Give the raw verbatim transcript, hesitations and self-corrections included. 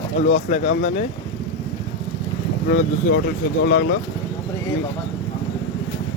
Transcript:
चालू असल्या कारणाने आपल्याला दुसरं हॉटेल शोधावं लागलं.